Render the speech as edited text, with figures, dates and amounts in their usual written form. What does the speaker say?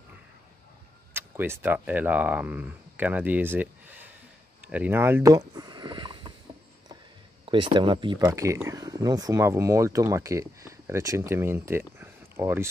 Questa è la canadese Rinaldo. Questa è una pipa che non fumavo molto, ma che recentemente ho